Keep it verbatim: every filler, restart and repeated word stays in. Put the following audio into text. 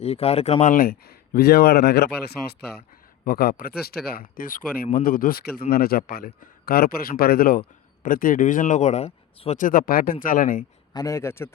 ఈ కార్యక్రమాలని విజయవాడ నగరపాలక సంస్థ ఒక ప్రతిష్టగా తీసుకొని ముందుకు దూసుకెళ్తుందనే చెప్పాలి. కార్పొరేషన్ పరిధిలో ప్రతి డివిజన్లో కూడా స్వచ్ఛత పాటించాలని అనేక చిత్ర.